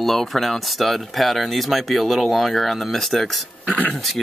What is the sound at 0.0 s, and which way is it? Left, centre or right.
Speech, centre.